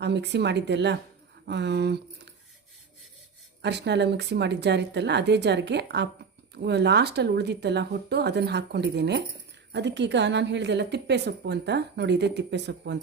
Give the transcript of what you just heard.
ಆ ಮಿಕ್ಸಿ ಮಾಡಿದ್ದೆಲ್ಲ, ಅರಿಶಿನ ಎಲ್ಲ ಮಿಕ್ಸಿ ಮಾಡಿದ ಜಾರಿತ್ತಲ್ಲ, ಅದೇ ಜಾರಿಗೆ ಆ ಲಾಸ್ಟಲ್ಲಿ ಉಳಿದಿತ್ತಲ್ಲ ಹೊಟ್ಟು, ಅದನ್ನು ಹಾಕ್ಕೊಂಡಿದ್ದೇನೆ. ಅದಕ್ಕೀಗ ನಾನು ಹೇಳಿದೆಲ್ಲ ತಿಪ್ಪೆ ಸೊಪ್ಪು ಅಂತ ನೋಡಿ, ಇದೇ ತಿಪ್ಪೆ ಸೊಪ್ಪು ಅಂತ.